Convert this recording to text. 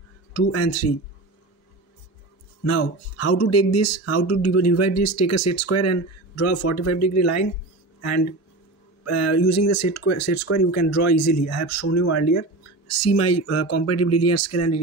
2 and 3. Now how to take this, how to divide this? Take a set square and draw a 45-degree line, and using the set square you can draw easily. I have shown you earlier. See my comparative linear scale and